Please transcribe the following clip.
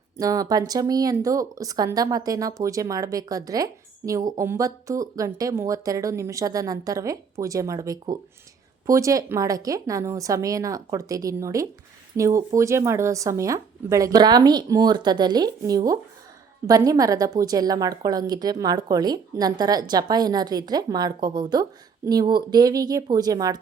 ಪಂಚಮಿಯಂದು ಸ್ಕಂದಮಾತೆನ ಪೂಜೆ ಮಾಡಬೇಕಾದ್ರೆ ನೀವು 9 ಗಂಟೆ 32 ನಿಮಿಷದ ನಂತರವೇ ಪೂಜೆ ಮಾಡಬೇಕು. ಪೂಜೆ ಮಾಡೋಕ್ಕೆ ನಾನು ಸಮಯನ ಕೊಡ್ತಿದ್ದೀನಿ ನೋಡಿ. ನೀವು ಪೂಜೆ ಮಾಡುವ ಸಮಯ ಬೆಳಗ್ಗೆ ಬ್ರಾಹ್ಮಿ ಮುಹೂರ್ತದಲ್ಲಿ ನೀವು ಬನ್ನಿ ಮರದ ಪೂಜೆ ಎಲ್ಲ ಮಾಡ್ಕೊಳ್ಳೋಂಗಿದ್ರೆ ಮಾಡ್ಕೊಳ್ಳಿ. ನಂತರ ಜಪ ಏನಾದ್ರು ಇದ್ದರೆ ಮಾಡ್ಕೋಬೋದು. ನೀವು ದೇವಿಗೆ ಪೂಜೆ ಮಾಡ್ತಾ.